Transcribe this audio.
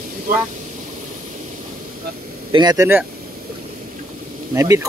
เป็นไงเต้นเนี่ย ไหนบิด